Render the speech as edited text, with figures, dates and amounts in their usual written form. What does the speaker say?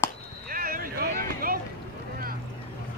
Yeah, there we go, there we go.